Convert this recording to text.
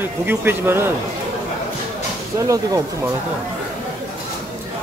고기 뷔페지만은 샐러드가 엄청 많아서.